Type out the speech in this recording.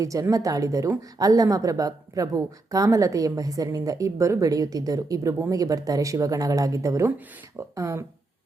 ಜನ್ಮ ತಾಳಿದರು. ಅಲ್ಲಮ ಪ್ರಭು ಕಾಮಲತೆ ಎಂಬ ಹೆಸರಿನಿಂದ ಇಬ್ಬರು ಬೆಳೆಯುತ್ತಿದ್ದರು. ಇಬ್ಬರು ಭೂಮಿಗೆ ಬರ್ತಾರೆ, ಶಿವಗಣಗಳಾಗಿದ್ದವರು.